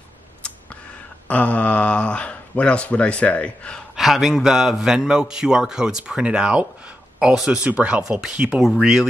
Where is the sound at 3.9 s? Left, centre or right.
Centre.